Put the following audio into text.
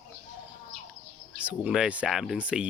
สูงได้ 3 ถึง 4